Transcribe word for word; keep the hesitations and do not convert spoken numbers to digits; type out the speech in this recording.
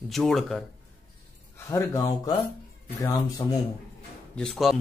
जोड़कर हर गांव का ग्राम समूह, जिसको आप।